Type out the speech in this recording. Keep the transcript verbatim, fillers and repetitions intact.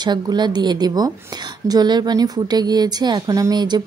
শাকগুলো দিয়ে দিব। ঝোলের পানি ফুটে গিয়েছে। এখন আমি এই যে